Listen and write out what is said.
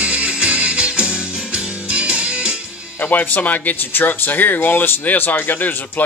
That way if somebody gets your truck, so here you want to listen to this, all you got to do is just plug